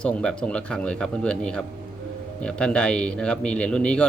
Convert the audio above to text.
ทรงแบบทรงระฆังเลยครับเพื่อนๆนี่ครับ เนี่ยท่านใดนะครับมีเหรียญรุ่นนี้ก็